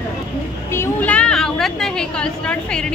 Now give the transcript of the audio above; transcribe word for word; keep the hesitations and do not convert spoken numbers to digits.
पिऊला आवडत नाही हे कस्टर्ड फेरणी.